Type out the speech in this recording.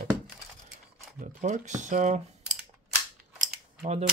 That works. So other